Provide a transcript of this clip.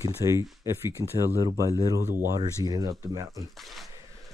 If you can tell, little by little, the water's eating up the mountain.